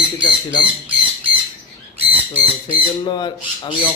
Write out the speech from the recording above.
নিতে চাচ্ছিলাম, তো সেই জন্য আর আমি।